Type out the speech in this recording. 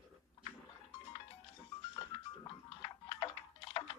(no speech)